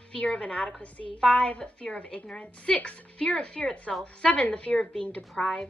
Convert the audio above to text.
Fear of inadequacy. 5, fear of ignorance. 6, fear of fear itself. 7, the fear of being deprived.